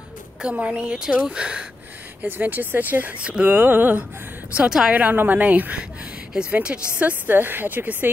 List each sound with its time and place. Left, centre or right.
0.4 s speech: centre
2.2 s speech: right
4.6 s speech: centre
4.9 s speech: right